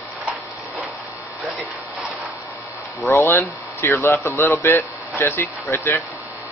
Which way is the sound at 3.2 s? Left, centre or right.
Left.